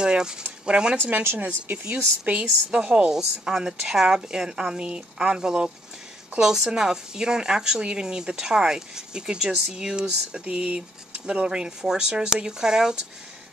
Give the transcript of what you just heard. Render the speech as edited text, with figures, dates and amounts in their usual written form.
What I wanted to mention is if you space the holes on the tab and on the envelope close enough, you don't actually even need the tie. You could just use the little reinforcers that you cut out.